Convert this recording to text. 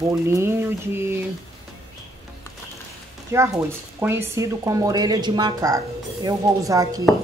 Bolinho de arroz, conhecido como orelha de macaco. Eu vou usar aqui.